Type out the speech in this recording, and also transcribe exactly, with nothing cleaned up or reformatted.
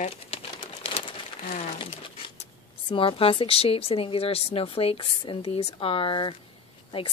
Um, some more plastic shapes. I think these are snowflakes, and these are like